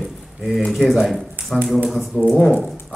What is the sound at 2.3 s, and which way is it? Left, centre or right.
Speech, left.